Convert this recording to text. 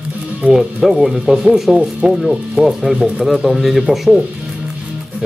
Вот, довольный, послушал, вспомнил, классный альбом. Когда-то он мне не пошел.